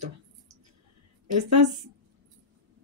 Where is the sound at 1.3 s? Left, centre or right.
Right.